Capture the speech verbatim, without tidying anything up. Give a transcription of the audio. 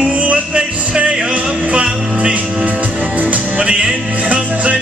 What they say about me, when the end comes, I